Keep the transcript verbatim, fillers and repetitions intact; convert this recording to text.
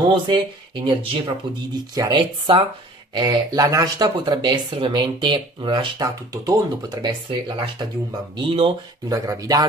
Energie proprio di, di chiarezza. Eh, la nascita potrebbe essere ovviamente una nascita a tutto tondo, potrebbe essere la nascita di un bambino, di una gravidanza.